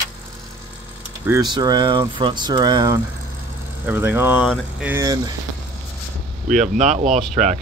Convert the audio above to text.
Rear surround, front surround, everything on, and we have not lost track.